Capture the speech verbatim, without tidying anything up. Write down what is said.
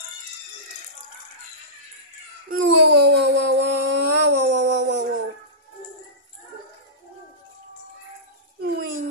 Wow, wow, wow, wow, wow, wow, wow, wow, wow.